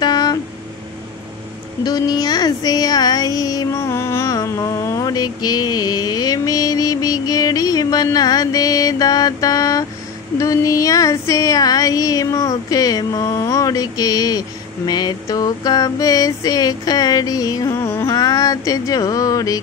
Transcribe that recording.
दुनिया से आई मुँह मोड़ के। मेरी बिगड़ी बना दे दाता, दुनिया से आई मुख मोड़ के। मैं तो कब से खड़ी हूँ हाथ जोड़।